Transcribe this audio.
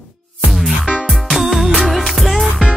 (no speech)